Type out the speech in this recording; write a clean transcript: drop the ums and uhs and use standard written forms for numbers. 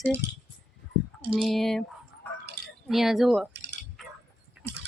છે. અને અહીંયા જુઓ.